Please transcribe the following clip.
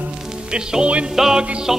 Så en dag i